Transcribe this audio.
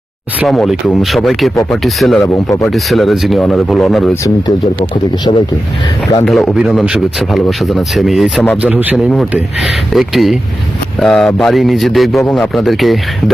আসসালামু আলাইকুম সবাইকে। প্রপার্টি সেলার এবং প্রপার্টি সেলারের যিনি অনারেবল অনার রয়েছেন ইমতিয়াজের পক্ষ থেকে সবাইকে প্রাণঢালা অভিনন্দন, শুভেচ্ছা, ভালোবাসা জানাচ্ছি। আমি এইসাম আফজাল হোসেন। এই মুহূর্তে একটি বাড়ি নিজে দেখবো এবং আপনাদেরকে।